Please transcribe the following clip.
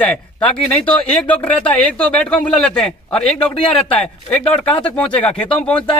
जाए, ताकि नहीं तो एक डॉक्टर रहता है, एक तो बैठकों में बुला लेते हैं और एक डॉक्टर यहाँ रहता है, एक डॉक्टर कहाँ तक पहुंचेगा? खेतों में पहुंचता है।